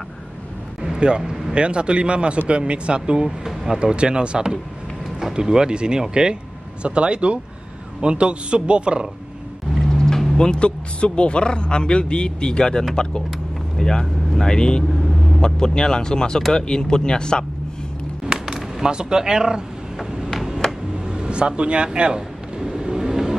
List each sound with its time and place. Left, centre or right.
0.8 s a sound: right
1.5 s a man's voice: right
3.3 s speech: centre
3.8 s a man's voice: right
9.8 s vehicle: centre
10.3 s speech: left
18.5 s speech: centre
20.0 s a sound: centre
21.1 s speech: right
22.6 s vehicle: centre